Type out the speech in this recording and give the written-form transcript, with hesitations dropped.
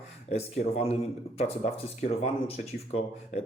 skierowanym pracodawcy skierowanym przeciwko